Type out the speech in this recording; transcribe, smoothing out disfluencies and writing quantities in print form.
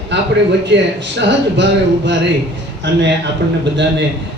આપણે વચ્ચે સહજ ભાવે ઊભા રહી અને આપણને બધાને.